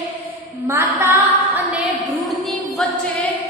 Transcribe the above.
માતા અને ભ્રૂણની વચ્ચે.